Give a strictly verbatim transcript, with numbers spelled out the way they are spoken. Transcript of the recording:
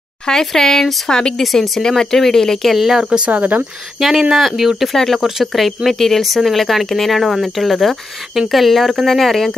Hi friends, ഫാബിക് ഡിസൈൻസിന്റെ മറ്റൊരു വീഡിയോയിലേക്ക് എല്ലാവർക്കും സ്വാഗതം. ഞാൻ ഇന്ന് ബ്യൂട്ടിഫുൾ ആയിട്ടുള്ള കുറച്ച് ക്രേപ്പ് മെറ്റീരിയൽസ് നിങ്ങളെ കാണിക്കുന്നതിനാണ് വന്നിട്ടുള്ളത്. നിങ്ങൾക്ക് എല്ലാവർക്കും തന്നെ അറിയാം.